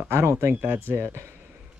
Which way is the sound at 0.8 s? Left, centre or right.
Right.